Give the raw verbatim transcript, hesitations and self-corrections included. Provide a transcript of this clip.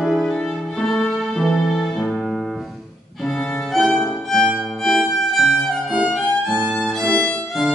(no speech)